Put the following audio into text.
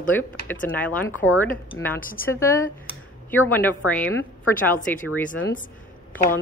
Loop. It's a nylon cord mounted to your window frame for child safety reasons. Pull on